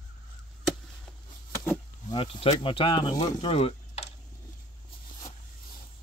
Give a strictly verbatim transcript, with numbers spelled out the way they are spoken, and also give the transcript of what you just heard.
I have to take my time and look through it.